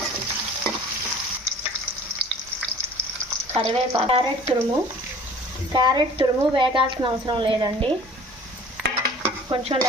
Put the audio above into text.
కరివేపాకు, క్యారెట్ తురుము. క్యారెట్ తురుము వేగాల్సిన అవసరం లేదండి, కొంచెం.